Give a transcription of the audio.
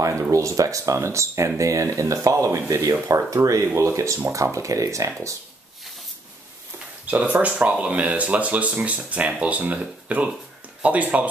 The rules of exponents, and then in the following video, part 3, we'll look at some more complicated examples. So the first problem is, let's list some examples, and all these problems